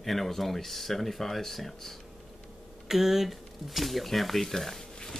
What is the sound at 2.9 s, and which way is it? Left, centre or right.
A woman's voice, centre.